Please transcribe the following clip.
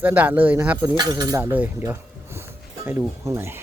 Standard เลยนะครับ ตัวนี้เป็น standard เลย เดี๋ยว ให้ดูข้างใน